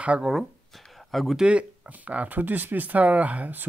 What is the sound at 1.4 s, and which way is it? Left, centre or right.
Speech, right.